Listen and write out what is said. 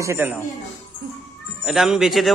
সেটা নাও, এটা আমি বেচে দেবো।